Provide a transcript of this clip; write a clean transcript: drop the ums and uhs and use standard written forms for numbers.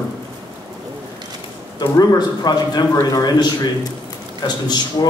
The rumors of Project Denver in our industry has been swirling.